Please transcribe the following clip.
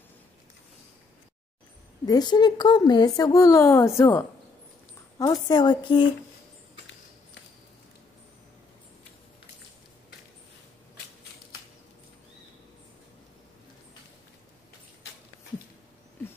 Deixa ele comer, seu guloso. Olha o céu aqui.